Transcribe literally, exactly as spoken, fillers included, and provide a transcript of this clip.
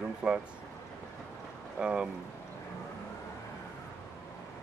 Flats. Um,